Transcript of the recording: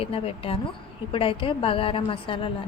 కింద పెట్టాను. ఇప్పుడైతే బగారా మసాలాలు.